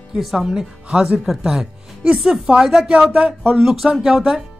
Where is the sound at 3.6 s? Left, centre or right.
Centre.